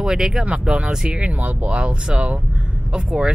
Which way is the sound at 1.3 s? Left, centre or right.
Right.